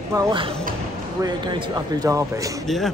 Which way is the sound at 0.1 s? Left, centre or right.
Centre.